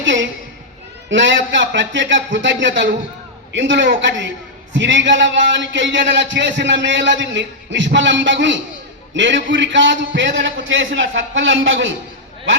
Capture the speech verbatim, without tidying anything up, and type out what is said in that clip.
నా యొక్క ప్రత్యేక కృతజ్ఞతలు. ఇందులో ఒకటి, సిరిగలవానికెయ్యడల చేసిన మేలది ని- నిష్ఫలంబగున్, నెరుగురి కాదు పేదలకు చేసిన సత్ఫలంబగున్.